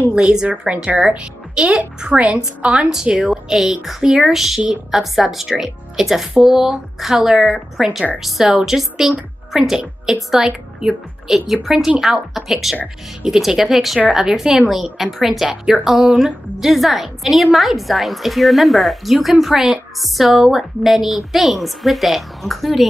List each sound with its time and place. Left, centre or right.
0.1 s a woman's voice: right
3.3 s a woman's voice: centre; by 16.3 s right
16.5 s a woman's voice: centre